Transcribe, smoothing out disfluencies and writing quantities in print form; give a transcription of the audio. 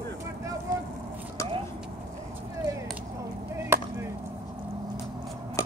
Want that one? Hey, amazing.